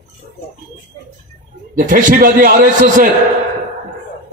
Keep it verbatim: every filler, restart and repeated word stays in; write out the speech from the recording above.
যে ফেসিবাদী আর S S এর।